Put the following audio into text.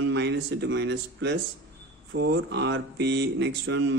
Minus into minus plus 4RP. Next one.